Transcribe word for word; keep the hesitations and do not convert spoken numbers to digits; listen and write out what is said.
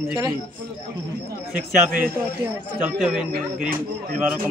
जी की शिक्षा पे चलते हुए इन गरीब परिवारों को।